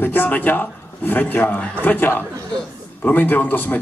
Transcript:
Smeťák? Feťák. Feťák. Promiňte, on to.